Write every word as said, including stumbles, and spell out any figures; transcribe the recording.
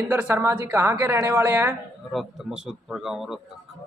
इंदर शर्मा जी कहाँ के रहने वाले हैं? रोहतक, मसूदपुर गांव, रोहतक।